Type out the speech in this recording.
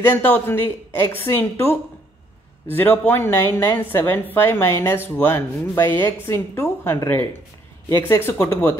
ఇది ఎంత అవుతుంది? X into 0.9975 minus 1 by X into 100. X X కొట్టుకుపోతాయి.